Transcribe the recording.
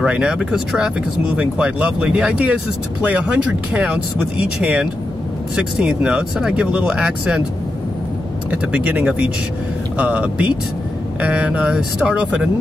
Right now because traffic is moving quite lovely. The idea is to play 100 counts with each hand, 16th notes, and I give a little accent at the beginning of each beat, and I start off at a